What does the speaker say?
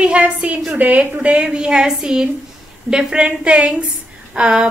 We have seen today we have seen different things.